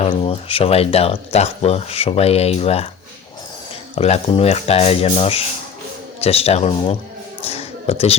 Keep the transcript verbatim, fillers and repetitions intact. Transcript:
করবো সবাই দাওয়াত থাকবো, সবাই আইবা। ওলা কোনো একটা আয়োজনের চেষ্টা করবো। অতি।